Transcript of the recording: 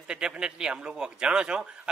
तो डेफिनेटली हम लोग वख जाणा छौं।